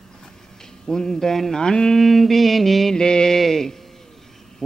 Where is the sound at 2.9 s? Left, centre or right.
Left.